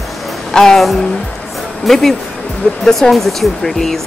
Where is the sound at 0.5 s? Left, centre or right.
Centre.